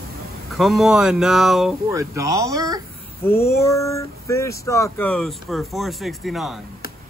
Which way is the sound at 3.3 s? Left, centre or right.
Left.